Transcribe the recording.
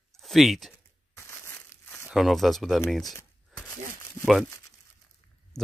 Feet. I don't know if that's what that means. Yeah. But.